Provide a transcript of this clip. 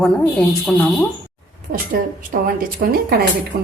వేయించుకున్నాము. First stove అంటించుకొని కడాయి పెట్టుకున్నాము.